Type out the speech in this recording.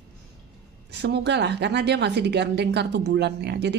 Semoga lah, karena dia masih digandeng kartu bulan ya. Jadi